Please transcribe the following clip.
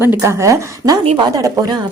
ஹஸ்பண்டுக்காக நானே வாதாட போறேன்.